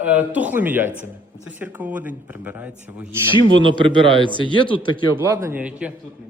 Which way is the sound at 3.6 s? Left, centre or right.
Right.